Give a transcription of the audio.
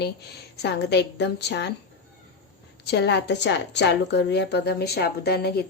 सांगत एकदम छान. चला आता चालू करूया. बघा, मी साबुदाणा घेतला.